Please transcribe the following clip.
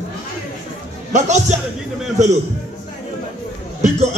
Maka ọ sị ala gị n'ime envelope. Biko.